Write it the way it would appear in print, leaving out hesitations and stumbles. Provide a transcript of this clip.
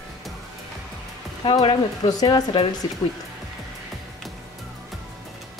Ahora me procedo a cerrar el circuito.